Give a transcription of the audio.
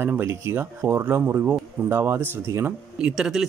വലിക്കുക. പോറലോ മുറിവോ ഉണ്ടാവാതെ ശ്രദ്ധിക്കണം. ഇത്തരത്തിൽ.